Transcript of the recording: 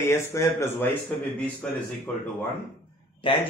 A square plus y square by b square is equal to 1. Tangent.